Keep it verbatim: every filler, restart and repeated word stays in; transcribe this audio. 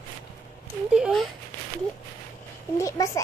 Hindi ah. Hindi. Hindi basa.